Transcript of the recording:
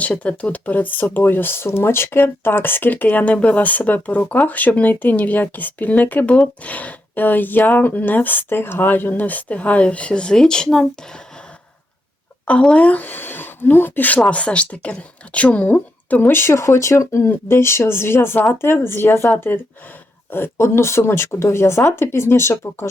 Бачите тут перед собою сумочки. Так, скільки я не била себе по руках, щоб не йти ні в які спільники, бо я не встигаю фізично. Але, ну, пішла все ж таки. Чому? Тому що хочу дещо зв'язати, одну сумочку дов'язати, пізніше покажу.